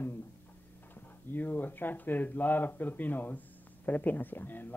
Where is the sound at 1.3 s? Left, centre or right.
Left.